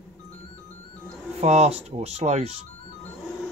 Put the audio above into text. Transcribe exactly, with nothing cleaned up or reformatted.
Fast or slow.